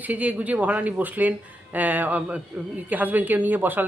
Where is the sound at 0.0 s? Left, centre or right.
Right.